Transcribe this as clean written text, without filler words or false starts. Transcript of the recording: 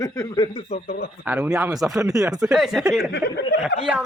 আর উনি আমের সবটা নিয়ে আছে। কি?